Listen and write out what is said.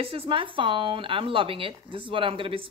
This is my phone. I'm loving it. This is what I'm going to be